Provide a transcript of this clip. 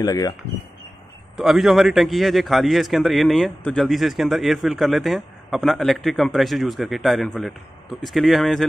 लगेगा। तो अभी जो हमारी टंकी है ये खाली है, इसके अंदर एयर नहीं है, तो जल्दी से इसके अंदर एयर फिल कर लेते हैं अपना electric compressor use करके, टायर इन्फ्लेटर। तो इसके लिए हमें इसे